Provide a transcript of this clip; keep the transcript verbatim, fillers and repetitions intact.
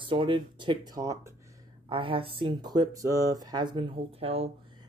Started TikTok. I have seen clips of Hazbin Hotel.